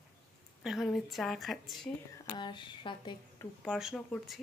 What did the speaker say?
এখন আমি চা খাচ্ছি আর রাতে একটু পড়াশোনা করছি।